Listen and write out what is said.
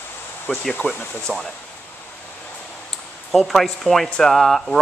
with the equipment that's on it. Whole price point, we're